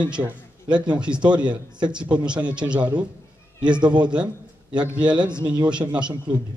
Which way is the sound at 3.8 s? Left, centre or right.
Right.